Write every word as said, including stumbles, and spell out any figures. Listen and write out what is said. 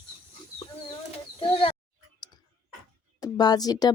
বাজিটা।